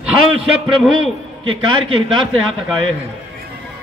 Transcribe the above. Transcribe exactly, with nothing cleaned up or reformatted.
हम सब प्रभु के कार्य के हिसाब से यहाँ तक आए हैं।